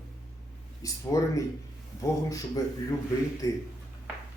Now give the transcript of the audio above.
І створений Богом, щоб любити.